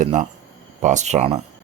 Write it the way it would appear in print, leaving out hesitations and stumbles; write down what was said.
എന്ന പാസ്റ്ററാണ്.